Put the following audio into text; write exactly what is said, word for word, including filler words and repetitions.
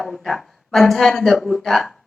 ಊಟ, ಮಧ್ಯಾಹ್ನದ ಊಟ.